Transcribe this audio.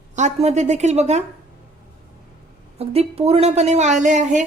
आतमध्ये देखील बघा, अगदी पूर्णपणे वाळले आहे.